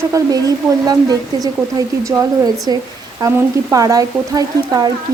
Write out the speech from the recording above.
সকাল বেরিয়ে পড়লাম দেখতে যে কোথায় কি জল হয়েছে, এমনকি পাড়ায় কোথায় কি কার কি।